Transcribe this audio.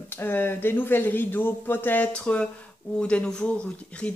Des nouvelles rideaux peut-être, ou des nouveaux rideaux.